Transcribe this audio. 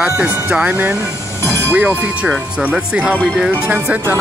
Got this diamond wheel feature. So let's see how we do. 10 cent.